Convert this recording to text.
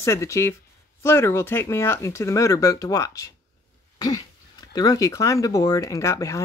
Said the chief. "Floater will take me out into the motorboat to watch." The rookie climbed aboard and got behind.